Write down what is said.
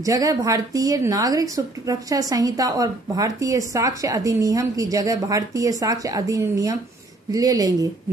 जगह भारतीय नागरिक सुरक्षा संहिता और भारतीय साक्ष्य अधिनियम की जगह भारतीय साक्ष्य अधिनियम ले लेंगे।